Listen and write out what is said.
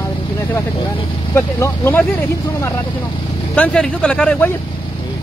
Si no se va a hacer con ganas. Porque lo más fierecitos son los más raros, si no. Tan fierecitos que la cara de güeyes.